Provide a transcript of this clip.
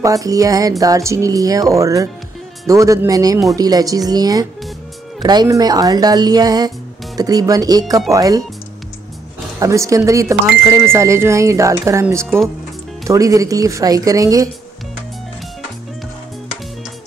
पात लिया है, दालचीनी ली है और 2 अदद मैंने मोटी इलायचीज़ ली हैं। कढ़ाई में मैं ऑयल डाल लिया है, तकरीबन 1 कप ऑयल। अब इसके अंदर ये तमाम खड़े मसाले जो हैं ये डालकर हम इसको थोड़ी देर के लिए फ्राई करेंगे।